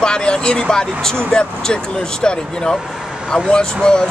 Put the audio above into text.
Or anybody to that particular study, you know. I once was